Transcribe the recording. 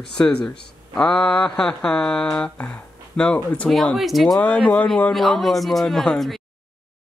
Scissors. Ah, ha, ha. No, it's one. We always do 2 out of 1, 1, 3. We 1, 1, 1, 1, always do 2 out of 1. 3.